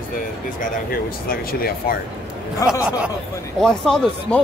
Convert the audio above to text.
This guy down here, which is like actually a fart. Oh, I saw the smoke.